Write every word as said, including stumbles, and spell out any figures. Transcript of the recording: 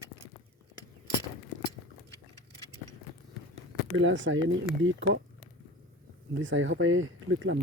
เวลาใส่อันนี้ดีเกาะ ดีใส่เข้าไปลึกล้ำ